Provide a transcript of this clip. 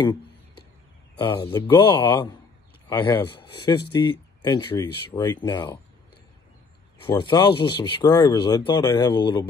The GAW, I have 50 entries right now. For 1,000 subscribers, I thought I'd have a little